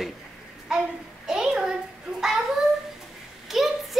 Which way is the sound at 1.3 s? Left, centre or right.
Centre.